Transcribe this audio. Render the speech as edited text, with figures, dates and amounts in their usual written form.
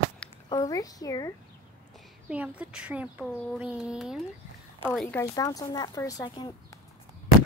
Over here, we have the trampoline. I'll let you guys bounce on that for a second.